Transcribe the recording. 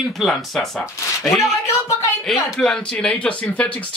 Implant sasa. Unawekewa mpaka implant. Implant inaitwa synthetic.